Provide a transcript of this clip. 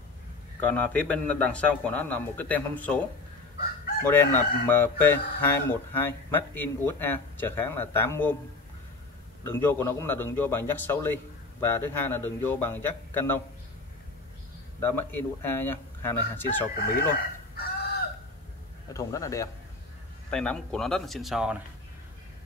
Còn phía bên đằng sau của nó là một cái tem thông số. Model là MP212 Made in USA, trở kháng là 8 ohm. Đường vô của nó cũng là đường vô bằng jack 6 ly và thứ hai là đường vô bằng jack Canon. Đó, Made in USA nha. Hàng này hàng xịn sò của Mỹ luôn. Cái thùng rất là đẹp. Tay nắm của nó rất là xịn sò này.